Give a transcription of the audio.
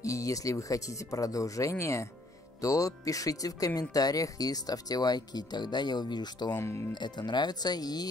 И если вы хотите продолжение, то пишите в комментариях и ставьте лайки. И тогда я увижу, что вам это нравится, и